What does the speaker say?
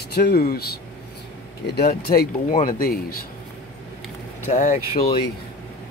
Twos, it doesn't take but one of these to actually